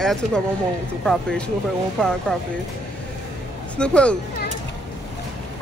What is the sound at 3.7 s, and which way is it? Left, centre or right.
Speech, centre.